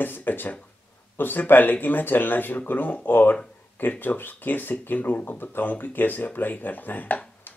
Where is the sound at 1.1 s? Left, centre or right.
Left.